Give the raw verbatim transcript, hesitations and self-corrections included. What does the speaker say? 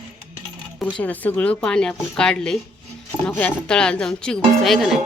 बघू शकता, सगळं पाणी आपण काढलंय. मग हे असं तळाला जाऊन चिक बसतो आहे का नाही?